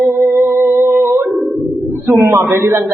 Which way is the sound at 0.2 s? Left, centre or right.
Right.